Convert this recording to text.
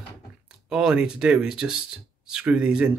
All I need to do is just screw these in.